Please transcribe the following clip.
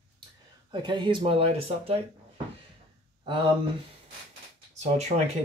Okay, here's my latest update. So I'll try and keep